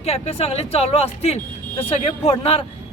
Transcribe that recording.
Cafe सांगलीत चालू असतील तर सगळे फोडणार.